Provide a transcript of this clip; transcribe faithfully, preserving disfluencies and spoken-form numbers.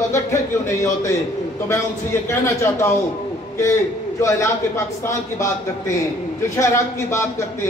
इकट्ठे क्यों नहीं होते? तो मैं उनसे ये कहना चाहता हूँ कि जो इलाके पाकिस्तान की बात करते हैं, जो शहर की बात करते हैं।